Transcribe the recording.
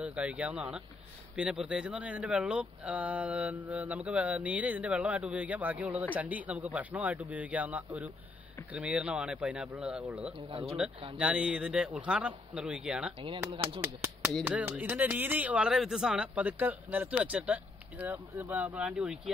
കഴിക്കാവുന്നതാണ്. പിന്നെ പ്രത്യേകിച്ചെന്ന് പറഞ്ഞാൽ ഇതിന്റെ വെള്ളവും നമുക്ക് നീര് ഇതിന്റെ വെള്ളമായിട്ട് ഉപയോഗിക്കാം. ബാക്കിയുള്ളത് ചണ്ടി നമുക്ക് ഭക്ഷണമായിട്ട് ഉപയോഗിക്കാവുന്ന ഒരു ക്രമീകരണമാണ് പൈനാപ്പിളിന് ഉള്ളത്. അതുകൊണ്ട് ഞാൻ ഇതിന്റെ ഉദ്ഘാടനം നിർവഹിക്കുകയാണ്. ഇതിന്റെ രീതി വളരെ വ്യത്യസ്തമാണ്. പതുക്കെ നിലത്ത് വെച്ചിട്ട് ഇത് ബ്രാൻഡി ഒഴിക്കുക.